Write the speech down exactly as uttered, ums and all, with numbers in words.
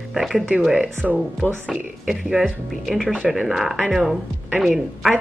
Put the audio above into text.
that could do it. So we'll see if you guys would be interested in that. I know, I mean, I